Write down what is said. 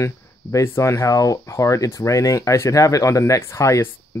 Based on how hard it's raining, I should have it on the next highest.